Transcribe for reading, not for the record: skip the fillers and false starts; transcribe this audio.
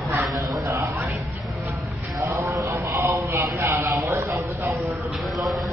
Ông làm cái nhà nào mới xong cái.